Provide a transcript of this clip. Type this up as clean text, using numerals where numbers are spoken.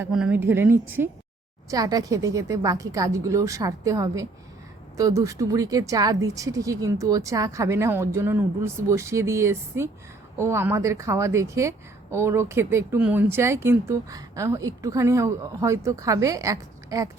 এখন আমি ঢেলে নিচ্ছি। চাটা খেতে খেতে বাকি কাজগুলোও সারতে হবে। তো দুষ্টু বুড়িকে চা দিচ্ছি ঠিকই, কিন্তু ও চা খাবে না, ওর জন্য নুডলস বসিয়ে দিয়ে এসেছি। ও আমাদের খাওয়া দেখে ওরও খেতে একটু মন চায়, কিন্তু একটুখানি হয়তো খাবে, এক এক।